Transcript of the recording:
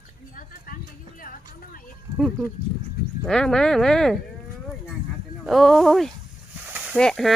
มามามา โอ้ย แวะหา